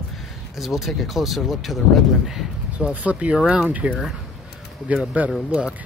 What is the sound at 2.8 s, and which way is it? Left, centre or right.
Speech, right.